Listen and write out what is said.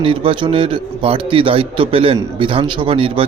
নির্বাচনের বাড়তি দায়িত্ব পেলেন বিধানসভা নির্বাচন।